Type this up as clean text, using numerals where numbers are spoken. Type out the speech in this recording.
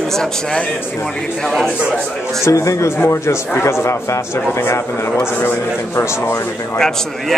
He was upset. He wanted to get the hell out of there. So you think it was more just because of how fast everything happened and it wasn't really anything personal or anything like that? Absolutely, yeah.